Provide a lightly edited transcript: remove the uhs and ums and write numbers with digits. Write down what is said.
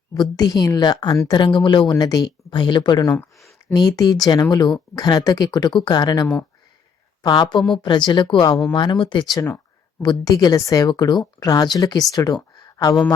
బుద్ధిహీనుల అంతరంగములో ఉన్నది బయలుపడును. నీతి జనములు ఘనతకెక్కుటకు కారణము. పాపము ప్రజలకు అవమానము తెచ్చును. బుద్ధిగల సేవకుడు రాజులకిష్టుడు.